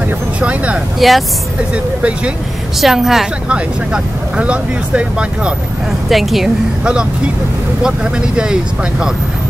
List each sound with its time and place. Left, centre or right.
0.4 s speech: right
0.9 s a woman's voice: centre
1.7 s speech: centre
2.8 s a woman's voice: centre
3.4 s speech: centre
5.9 s a woman's voice: centre
6.8 s speech: centre